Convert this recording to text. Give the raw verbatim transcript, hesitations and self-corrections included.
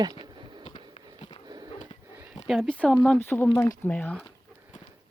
Gel. Ya bir sağımdan bir solumdan gitme ya.